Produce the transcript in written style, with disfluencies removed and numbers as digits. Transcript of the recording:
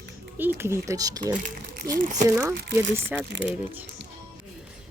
І квіточки. І ціна 59.